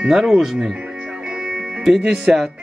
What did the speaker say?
Наружный 50.